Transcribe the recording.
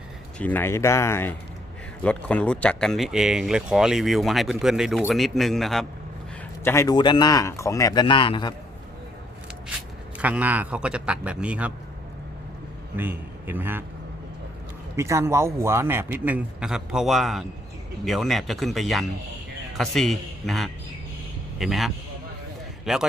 ที่ไหนได้ รถคนรู้จักกันนี่เองเลยขอรีวิวมาให้เพื่อนๆได้ดูกันนิดนึงนะครับ จะให้ดูด้านหน้าของแหนบด้านหน้านะครับ ข้างหน้าเขาก็จะตัดแบบนี้ครับ นี่เห็นไหมฮะ มีการเว้าหัวแหนบนิดนึงนะครับ เพราะว่าเดี๋ยวแหนบจะขึ้นไปยันคัสซีนะฮะ เห็นไหมฮะ แล้วก็